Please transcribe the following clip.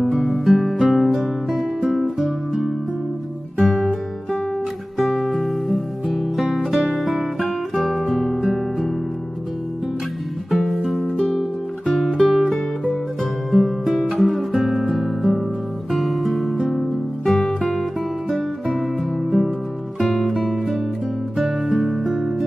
(no speech)